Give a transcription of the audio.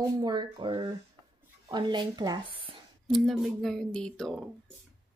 Homework or online class. Ang lamig ngayon dito.